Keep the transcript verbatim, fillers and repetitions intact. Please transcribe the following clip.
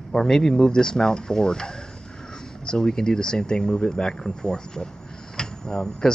Or maybe move this mount forward so we can do the same thing, move it back and forth. But because um,